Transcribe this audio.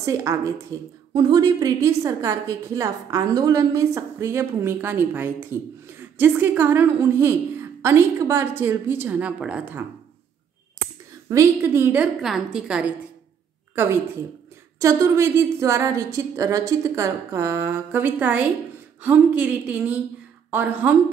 सबसे आगे थे। उन्होंने ब्रिटिश सरकार के खिलाफ आंदोलन में सक्रिय भूमिका निभाई थी, जिसके कारण उन्हें अनेक बार जेल भी जाना पड़ा था। वे एक निडर क्रांतिकारी कवि थे। चतुर्वेदी द्वारा रचित कविताएं हम किरीटिनी और हम।